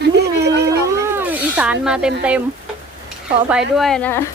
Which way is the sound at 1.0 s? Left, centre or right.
Centre.